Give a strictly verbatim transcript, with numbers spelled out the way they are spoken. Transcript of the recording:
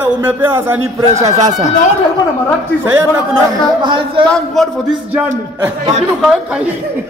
Umepewa wasanii pressure sasa. Kuna watu walikuwa na marafiki. Sasa hata kuna Thank God for this journey. Lakini ukaweka hii.